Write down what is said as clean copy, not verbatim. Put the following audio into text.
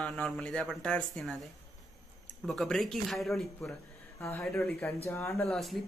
Normal ಇದೆ ಪಂಡ tyres ತಿನ್ನದೆ. ಬೊಕ ಬ್ರೇಕಿಂಗ್ ಹೈಡ್ರಾಲಿಕ್ ಪೂರ ಹೈಡ್ರಾಲಿಕ್ ಅಂಚ ಆಂಡಲ ಸ್ಲಿಪ್.